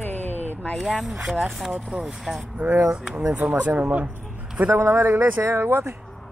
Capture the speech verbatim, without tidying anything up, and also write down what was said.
De Miami te vas a otro estado. Una información, hermano. ¿Fuiste alguna vez a la iglesia allá en el Guate?